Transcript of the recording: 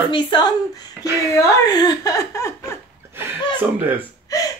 Me son, here you are. Some days.